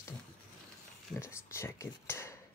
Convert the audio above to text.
Let us check it.